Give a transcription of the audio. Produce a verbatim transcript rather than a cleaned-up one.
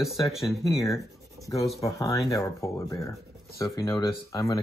This section here goes behind our polar bear. So if you notice, I'm gonna